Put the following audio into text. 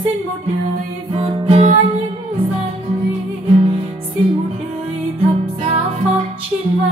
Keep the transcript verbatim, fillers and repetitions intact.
Xin một đời vượt qua những gian nguy, xin một đời thập giá pháp trên vai.